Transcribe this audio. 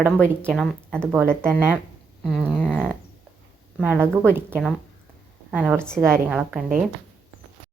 പൊരിക്കണം, അതുപോലെ തന്നെ മുളക് പൊരിക്കണം, അങ്ങനെ കുറച്ച് കാര്യങ്ങളൊക്കെ ഉണ്ട്.